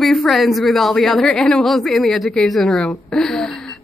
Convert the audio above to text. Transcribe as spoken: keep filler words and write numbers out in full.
Be friends with all the other animals in the education room. Yeah.